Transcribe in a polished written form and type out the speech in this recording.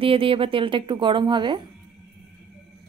দিয়ে দিয়ে এবার তেলটা একটু গরম হবে।